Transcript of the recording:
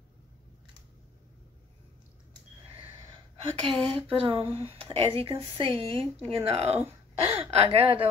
Okay, but as you can see, you know, I got